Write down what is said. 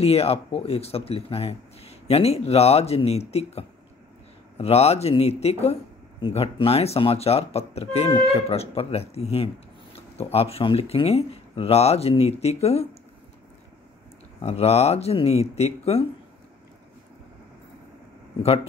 लिए आपको एक शब्द लिखना है, यानी राजनीतिक घटनाएं समाचार पत्र के मुख्य पृष्ठ पर रहती हैं। तो आप स्वयं लिखेंगे राजनीतिक।